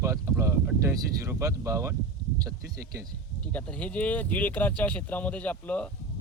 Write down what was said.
5 आपला 8805523681. ठीक आहे. तर हे जे 1.5 एकराच्या क्षेत्रामध्ये जे आपलं